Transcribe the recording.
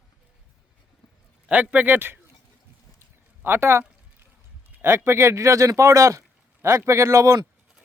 এক প্যাকেট আটা, এক packet detergent powder, এক প্যাকেট লবণ।